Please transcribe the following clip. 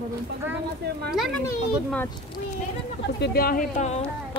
Pagod na nga, Sir Marky. Lemonade. Pagod much. Tapos bibiyahe pa, oh.